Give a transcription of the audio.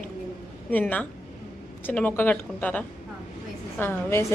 నిన్న చిన్న మొక్క కట్టుకుంటారా? వేసి.